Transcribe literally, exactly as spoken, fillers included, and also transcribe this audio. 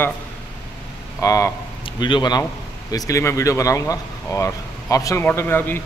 आ, video बनाऊं, तो इसके लिए मैं वीडियो बनाऊंगा। और ऑप्शनल मॉडल में अभी।